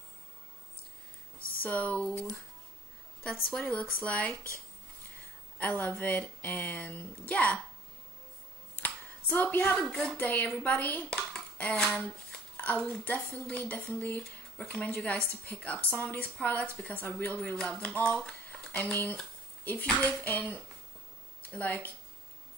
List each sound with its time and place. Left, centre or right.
1.6 s a woman's voice: centre
3.4 s a woman's voice: centre
5.6 s a woman's voice: left
8.7 s a sound: left
9.8 s a woman's voice: centre
10.1 s a woman's voice: left
11.1 s dishes: centre
11.7 s a woman's voice: centre
18.7 s a woman's voice: left